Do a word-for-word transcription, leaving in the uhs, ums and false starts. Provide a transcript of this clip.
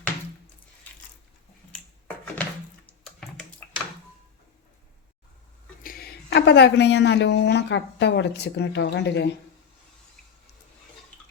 അപ്പോൾ അതാക്കണേ ഞാൻ നല്ലോണം കട്ട ഉടച്ചിക്കണം കേട്ടോ, കണ്ടില്ലേ?